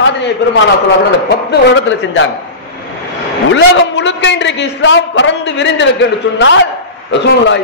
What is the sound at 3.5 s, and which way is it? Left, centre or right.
A man's voice, left.